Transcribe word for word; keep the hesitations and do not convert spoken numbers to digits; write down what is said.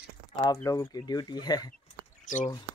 आप लोगों की ड्यूटी है। तो।